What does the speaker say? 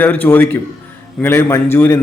അവർ ചോദിക്കും, നിങ്ങൾ മഞ്ചൂരിയൻ.